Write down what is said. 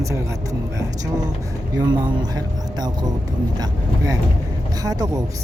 같은 거 아주 유명하다고 봅니다. 왜? 파도가 없.